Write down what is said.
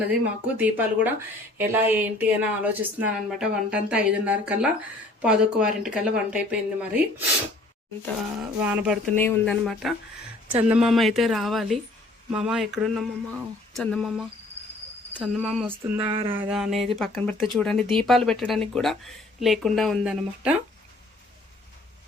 అది మాకు దీపాలు కూడా ఎలా ఏంటి అని ఆలోచిస్తున్నాను అనమాట. వంట అంతా 5:30 కల్లా, 12:15 కల్లా వంట అయిపోయింది. మరి అంత వాన పడుతూనే ఉందన్నమాట. చందమామ అయితే రావాలి. మామ ఎక్కడున్నామమ్మ? చందమామ వస్తుందా రాదా అనేది పక్కన పెడితే చూడండి, దీపాలు పెట్టడానికి కూడా లేకుండా ఉందన్నమాట.